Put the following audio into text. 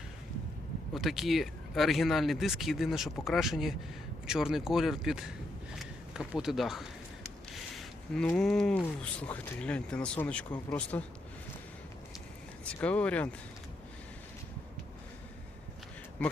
Отакі оригінальні диски, єдине, що покрашені в чорний колір під капот і дах. Ну, слухайте, гляньте на сонечко, просто цікавий варіант.